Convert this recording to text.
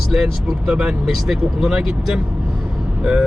Lenzburg'da ben meslek okuluna gittim.